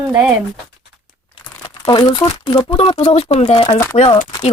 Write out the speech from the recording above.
했는데 이거 포도맛도 사고 싶었는데 안 샀고요.